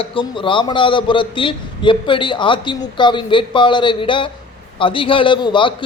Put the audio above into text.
ராமநாதபுரத்தில் எப்படி அதிமுகவின் வேட்பாளரை விட அதிக அளவு வாக்கு.